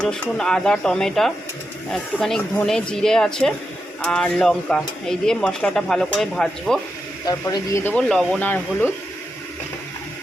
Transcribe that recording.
রসুন, আদা, টমেটো, একটুখানি ধনে জিরে আছে আর লঙ্কা, এই দিয়ে মশলাটা ভালো করে ভাজবো। তারপরে দিয়ে দেবো লবণ আর হলুদ।